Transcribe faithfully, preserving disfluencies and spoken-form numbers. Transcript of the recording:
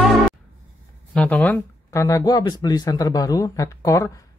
Nah teman, karena gue habis beli senter baru, Nitecore.